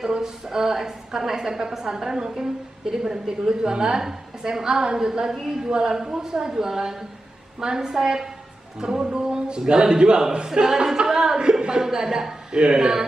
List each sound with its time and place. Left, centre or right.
0.0 s a woman's voice: centre
5.7 s a woman's voice: right
8.9 s music: right
9.7 s a man's voice: right
12.5 s a man's voice: right